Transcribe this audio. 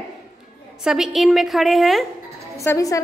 सभी इन में खड़े हैं, सभी सर।